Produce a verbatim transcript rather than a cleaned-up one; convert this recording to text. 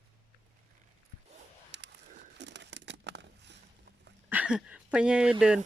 พ่อใหญ่เดิน